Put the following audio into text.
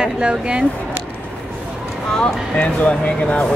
Logan. Angela hanging out with.